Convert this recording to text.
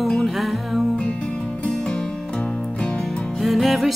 Hound. And every